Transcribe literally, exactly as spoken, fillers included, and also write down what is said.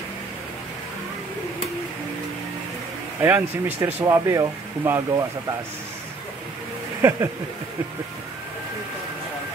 Ayan, si Mister Suave, oh, gumagawa sa taas.